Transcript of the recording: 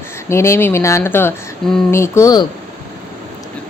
నేనేమి మీ నాన్నతో నీకు.